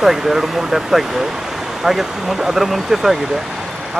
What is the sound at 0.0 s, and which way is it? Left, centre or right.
Speech, centre.